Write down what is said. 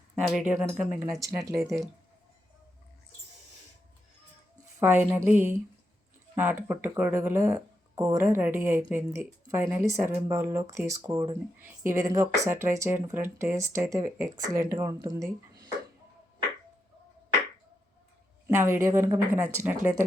నా వీడియో కనుక మీకు నచ్చినట్లయితే. ఫైనలీ నాటు పుట్టగొడుగుల కూర రెడీ అయిపోయింది. ఫైనలీ సర్వింగ్ బౌల్లోకి తీసుకోవడం. ఈ విధంగా ఒకసారి ట్రై చేయండి ఫ్రెండ్స్, టేస్ట్ అయితే ఎక్సలెంట్గా ఉంటుంది. నా వీడియో కనుక మీకు నచ్చినట్లయితే.